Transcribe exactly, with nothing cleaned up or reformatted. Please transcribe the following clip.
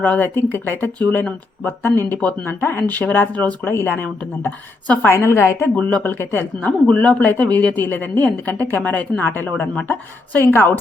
రోజు అయితే ఇంక ఇక్కడైతే క్యూ లైన్ మొత్తం నిండిపోతుందంట. అండ్ శివరాత్రి రోజు కూడా ఇలానే ఉంటుందంట. సో ఫైనల్గా అయితే గుడి లోపలికి అయితే వెళ్తున్నాము. గుడి లోపల అయితే వీడియో తీయలేదండి, ఎందుకంటే కెమెరా అయితే not allowed అనమాట. సో ఇంకా అవుట్.